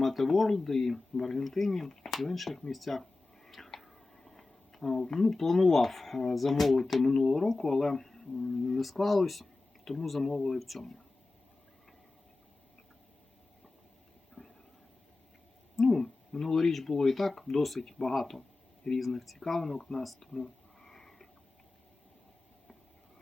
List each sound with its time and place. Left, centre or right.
0.0 s speech: centre
3.4 s speech: centre
10.6 s speech: centre
14.4 s a sound: left
15.7 s owl: centre
16.0 s speech: centre
20.1 s whispering: centre